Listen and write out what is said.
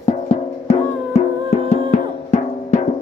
(no speech)